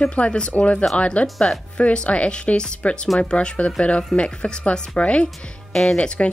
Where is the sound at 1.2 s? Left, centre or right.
Centre.